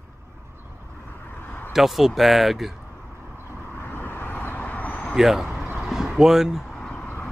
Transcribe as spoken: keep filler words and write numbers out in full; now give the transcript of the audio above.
Duffel bag. Yeah. One.